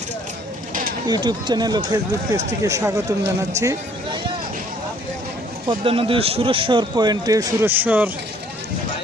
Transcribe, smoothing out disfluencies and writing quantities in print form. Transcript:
YouTube channel ও Facebook page থেকে স্বাগতম জানাচ্ছি। পদ্মা নদীর সুরেশ্বর পয়েন্টে সুরেশ্বর।